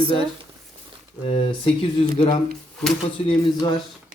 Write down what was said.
Biber, 800 gram kuru fasulyemiz var.